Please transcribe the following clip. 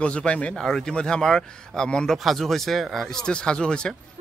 গছজোপাই মেইন। আৰু ইতিমধ্যে আমাৰ মণ্ডপ সাজু হৈছে, ষ্টেজ সাজু হৈছে।